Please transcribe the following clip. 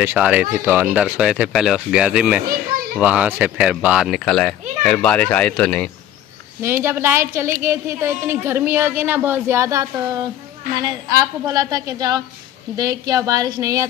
बारिश आ रही थी तो अंदर सोए थे पहले उस गैलरी में, वहाँ से फिर बाहर निकल आए, फिर बारिश आई तो नहीं। नहीं, जब लाइट चली गई थी तो इतनी गर्मी हो गई ना बहुत ज़्यादा, तो मैंने आपको बोला था कि जाओ देख क्या बारिश नहीं है।